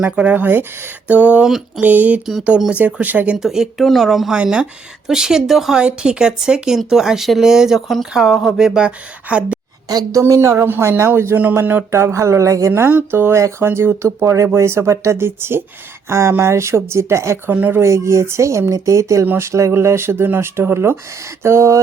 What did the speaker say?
করা হয়। তো এই তরমুজের খোসা কিন্তু একটু নরম হয় না, তো সেদ্ধ হয় ঠিক আছে, কিন্তু আসলে যখন খাওয়া হবে বা হাত একদমই নরম হয় না, ওই জন্য মানে ওটা ভালো লাগে না। তো এখন যেহেতু পরে ভয়েস ওভারটা দিচ্ছি, আমার সবজিটা এখনও রয়ে গিয়েছে, এমনিতেই তেল মশলাগুলো শুধু নষ্ট হলো। তো।